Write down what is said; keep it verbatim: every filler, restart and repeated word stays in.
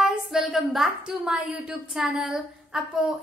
Guys, welcome back to my YouTube channel. അപ്പോ.